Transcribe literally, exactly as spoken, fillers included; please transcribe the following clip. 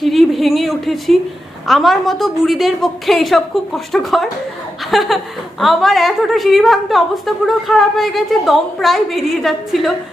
সিঁড়ি ভেঙে উঠেছি। আমার মতো বুড়িদের পক্ষে এইসব খুব কষ্টকর। আমার এতটা সিঁড়ি ভাঙতে অবস্থা পুরো খারাপ হয়ে গেছে, দম প্রায় বেরিয়ে যাচ্ছিল।